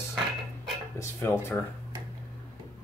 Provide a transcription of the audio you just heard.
This filter.